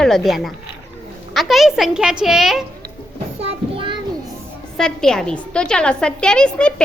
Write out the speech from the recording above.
ચલો ધ્યાના, આ કઈ સંખ્યા છે? 27. 27. તો ચલો, 27ની.